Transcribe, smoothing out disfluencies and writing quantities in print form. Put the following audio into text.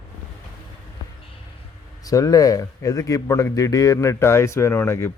சொல்லு, எதுக்கு இப்போ உனக்கு திடீர்னு டாய்ஸ் வேணும் உனக்கு?